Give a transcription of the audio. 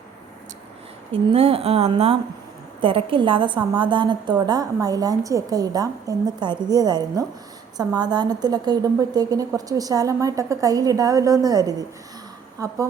ഇന്ന് എന്നാൽ തിരക്കില്ലാതെ സമാധാനത്തോടെ മൈലാഞ്ചിയൊക്കെ ഇടാം എന്ന് കരുതിയതായിരുന്നു. സമാധാനത്തിലൊക്കെ ഇടുമ്പോഴത്തേക്കിന് കുറച്ച് വിശാലമായിട്ടൊക്കെ കയ്യിലിടാമല്ലോ എന്ന് കരുതി. അപ്പം.